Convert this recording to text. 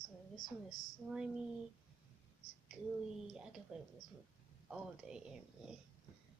This one is slimy, it's gooey. I can play with this one all day, every day.